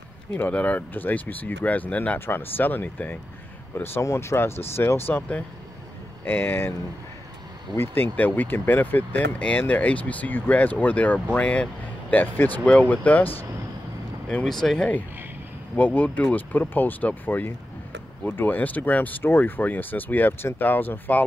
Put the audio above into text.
You know, that are just HBCU grads and they're not trying to sell anything. But if someone tries to sell something and we think that we can benefit them and their HBCU grads, or they're a brand that fits well with us, and we say, hey, what we'll do is put a post up for you. We'll do an Instagram story for you. And since we have 10,000 followers,